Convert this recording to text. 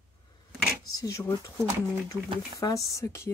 Si je retrouve mon double face qui